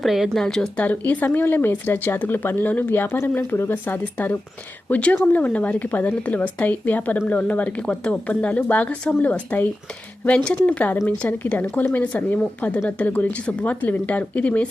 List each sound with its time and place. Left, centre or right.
0.0 s speech: centre
0.8 s speech: centre